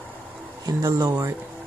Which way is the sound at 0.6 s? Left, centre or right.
Right.